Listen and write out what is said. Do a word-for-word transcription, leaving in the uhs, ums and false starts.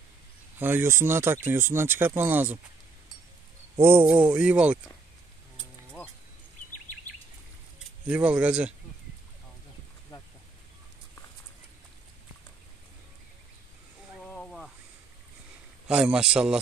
Ha, yosundan taktın. Yosundan çıkartman lazım. Oo, oo iyi balık. Oo. İyi balık hacı. Alacağım. Bir dakika. Ova. Hay maşallah.